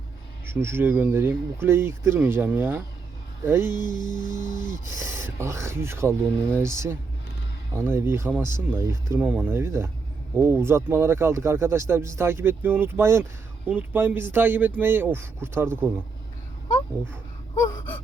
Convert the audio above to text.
Şunu şuraya göndereyim. Bu kuleyi yıktırmayacağım ya. Ay. Ah, 100 kaldı onun enerjisi. Ana evi yıkamazsın da yıktırmam ana evi de. O uzatmalara kaldık arkadaşlar, bizi takip etmeyi unutmayın. Unutmayın bizi takip etmeyi. Of, kurtardık onu. Of.